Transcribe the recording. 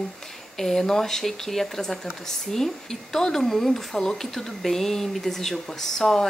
Eu não achei que iria atrasar tanto assim. E todo mundo falou que tudo bem, me desejou boa sorte.